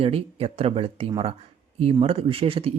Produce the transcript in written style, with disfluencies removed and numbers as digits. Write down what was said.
ಅಡಿ ಎತ್ತರ ಬೆಳೆಯುತ್ತೆ ಈ ಮರ. ಈ ಮರದ ವಿಶೇಷತೆ.